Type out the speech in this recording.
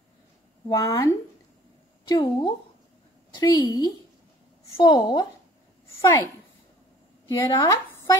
1, 2, 3, 4, 5. Here are 5.